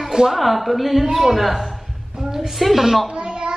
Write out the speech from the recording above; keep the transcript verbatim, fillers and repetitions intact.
Qua per le lenzuola sembrano.